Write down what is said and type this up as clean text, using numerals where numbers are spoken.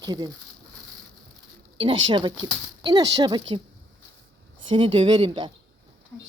Kedin. İn aşağı bakayım. İn aşağı bakayım. Seni döverim ben.